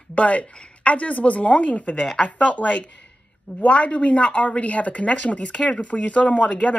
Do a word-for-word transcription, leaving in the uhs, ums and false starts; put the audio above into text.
But I just was longing for that. I felt like, why do we not already have a connection with these characters before you throw them all together?